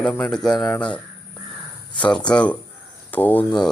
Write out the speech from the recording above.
കടമെടുക്കാനാണ് സർക്കാർ പോകുന്നത്.